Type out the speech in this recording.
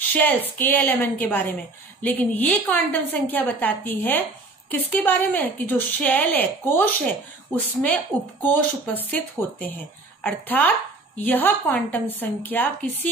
Shells KLMN के बारे में, लेकिन ये क्वांटम संख्या बताती है किसके बारे में, कि जो शेल है, कोश है, उसमें उपकोष उपस्थित होते हैं। अर्थात यह क्वांटम संख्या किसी